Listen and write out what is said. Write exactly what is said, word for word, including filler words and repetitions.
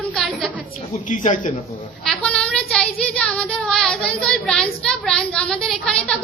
কাজ দেখাচ্ছে। এখন কি চাইছেন আপনারা? এখন আমরা চাইছি যে আমাদের হয় আসানসোল ব্রাঞ্চটা ব্রাঞ্চ আমাদের এখানেই থাকুক।